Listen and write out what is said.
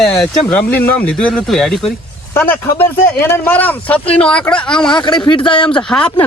ચમ રમલી નામ લીધું એટલે તું હેડી પરી? તને ખબર છે એને ને મારા આમ છત્રીનો આંકડો આમ આંકડે ફીટ જાય એમ છે. હાપ ને.